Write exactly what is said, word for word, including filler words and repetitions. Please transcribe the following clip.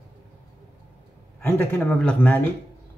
عندك هنا مبلغ مالي.